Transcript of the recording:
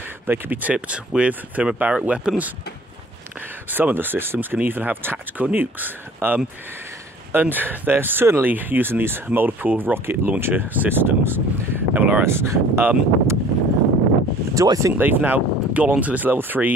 They could be tipped with thermobaric weapons. Some of the systems can even have tactical nukes. And they're certainly using these multiple rocket launcher systems, MLRS. Do I think they've now got onto this level 3?